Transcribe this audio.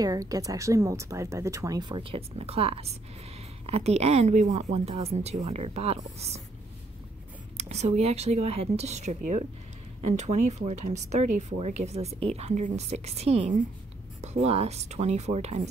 Gets actually multiplied by the 24 kids in the class. At the end, we want 1,200 bottles. So we actually go ahead and distribute, and 24 times 34 gives us 816, plus 24 times